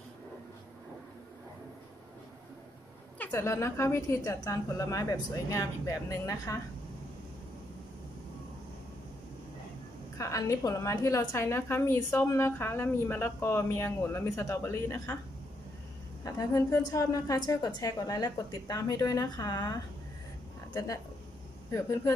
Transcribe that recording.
เสร็จแล้วนะคะวิธีจัดจานผลไม้แบบสวยงามอีกแบบหนึ่งนะคะ ค่ะอันนี้ผลไม้ที่เราใช้นะคะมีส้มนะคะและมีมะละกอมีองุ่นและมีสตรอเบอรี่นะคะ ถ้าเพื่อนๆชอบนะคะช่วยกดแชร์กดไลค์และกดติดตามให้ด้วยนะคะ จะได้ เผื่อเพื่อนๆ